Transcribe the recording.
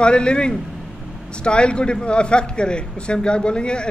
हमारे living style को affect करे, उसे हम क्या बोलेंगे?